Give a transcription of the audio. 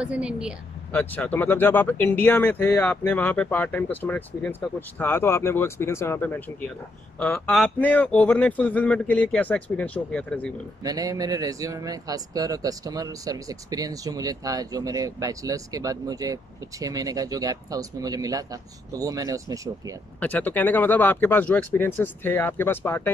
In India. अच्छा, तो मतलब जब आप इंडिया में थे आपने वहाँ पे part time customer experience का कुछ था तो आपने वो एक्सपीरियंस वहाँ पे मेंशन किया था। आपने ओवरनाइट फुलफिलमेंट के लिए कैसा एक्सपीरियंस शो किया था रेज्यूमे में? मैंने मेरे रेज्यूमे में खासकर customer service experience जो मुझे था, जो मेरे बैचलर्स के बाद मुझे कुछ 6 महीने का जो गैप था उसमें मुझे मिला था, तो वो मैंने उसमें शो किया था। अच्छा, तो कहने का मतलब आपके पास जो एक्सपीरियंसेस थे, आपके पास पार्ट टाइम।